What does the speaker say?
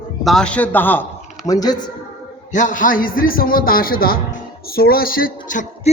1010 म्हणजेच हा हिजरी संवत 1010, 1636.